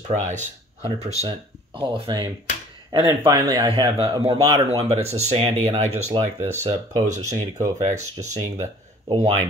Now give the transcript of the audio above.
Surprise, 100% Hall of Fame. And then finally, I have a more modern one, but it's a Sandy, and I just like this pose of Sandy Koufax, just seeing the wind.